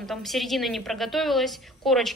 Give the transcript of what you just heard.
Там середина не проготовилась, корочки.